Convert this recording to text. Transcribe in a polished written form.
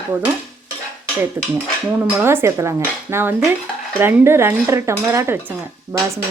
போதும், சேர்த்துக்குங்க. 3 மிளகா சேர்த்தலாங்க. நான் வந்து 2 2.5 டம்ளராட்டம் வச்சேங்க. பாசுமதி.